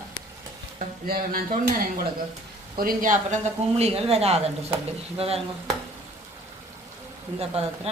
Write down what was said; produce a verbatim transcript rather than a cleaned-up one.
இதை நான் சொன்னேன் உங்களுக்கு, பொரிஞ்ச அப்புறம் இந்த குமிழிகள் வராதுன்னு சொல்லி. இப்போ பாருங்க, இந்த பதத்தில்.